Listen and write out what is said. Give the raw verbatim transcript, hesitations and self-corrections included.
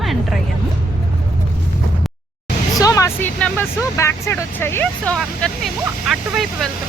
Enter అయ్యాము. So మా seat numbers back side వచ్చాయి. సో అందుకని మేము అటువైపు వెళ్తున్నాం.